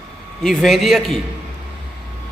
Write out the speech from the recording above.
E vende aqui.